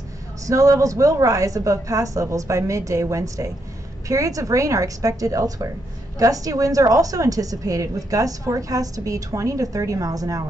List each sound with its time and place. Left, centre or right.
0.5 s a woman's voice: right